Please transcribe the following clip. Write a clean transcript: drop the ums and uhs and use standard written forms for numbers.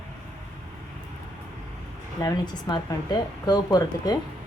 11 inches mark பண்ணிட்டு curve போடுறதுக்கு.